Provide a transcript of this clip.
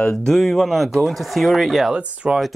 Do you wanna go into theory? Yeah, let's try to.